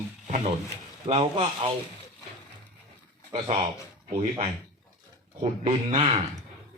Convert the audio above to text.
ถนน เราก็เอา กระสอบปุ๋ยไป ขุดดินหน้า